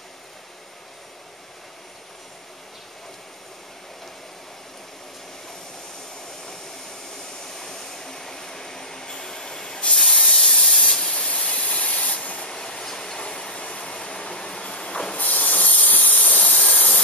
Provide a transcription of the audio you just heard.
(no speech)